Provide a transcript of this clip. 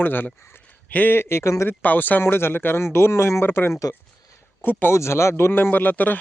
झालं? हे एकंदरीत पावसामुळे झालं, कारण 2 नोव्हेंबरपर्यंत खूप पाऊस झाला. 2 नोव्हेंबरला तर.